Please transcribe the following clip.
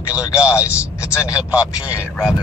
Guys. It's in hip hop period, rather.